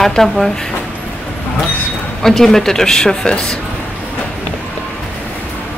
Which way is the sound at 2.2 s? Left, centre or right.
Centre.